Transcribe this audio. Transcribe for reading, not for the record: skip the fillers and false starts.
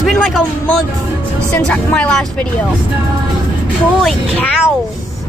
It's been like a month since my last video. Holy cow.